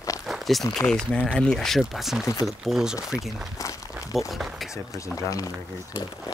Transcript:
Just in case, man. I should have bought something for the bulls or freaking bull. I said person drowning right here too.